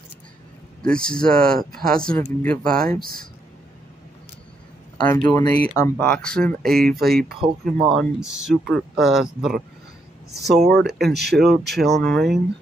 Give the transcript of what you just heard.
This is positive and good vibes. I'm doing a unboxing of a Pokemon Super Sword and Shield Chilling Reign.